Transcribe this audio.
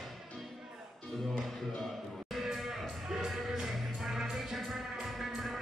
Blood clot.